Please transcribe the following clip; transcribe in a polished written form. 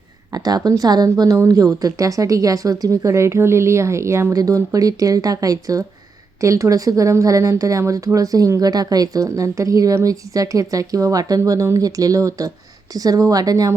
आता आपण सारण बनवून घेऊ. तर त्यासाठी गॅसवरती मी कढई ठेवलेली आहे. यामध्ये 2 पळी तेल टाकायचं. तेल थोडंसं गरम झाल्यानंतर यामध्ये थोडंसं हिंग टाकायचं. नंतर हिरव्या मिरचीचा ठेचा किंवा वाटण बनवून घेतलेलं होतं ते सर्व वाटण यामध्ये.